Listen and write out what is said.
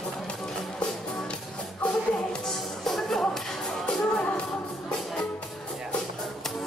On the dance, on the floor, in the round.